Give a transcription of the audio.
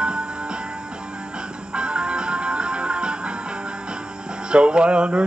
So I